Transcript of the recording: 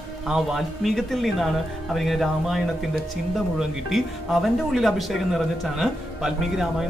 ആ വാൽമീകത്തിൽ നിന്നാണ് അവനിങ്ങനെ രാമായണത്തിന്റെ ചിന്ത മുഴുവൻ കിട്ടി. അവന്റെ ഉള്ളിൽ അഭിഷേകം നിറഞ്ഞിട്ടാണ് വാൽമീകി രാമായണം.